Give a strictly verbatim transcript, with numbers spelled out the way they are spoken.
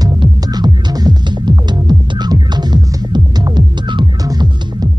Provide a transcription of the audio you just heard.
(no speech)